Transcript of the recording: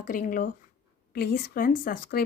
பார்க்குறீங்களோ, please friends, subscribe.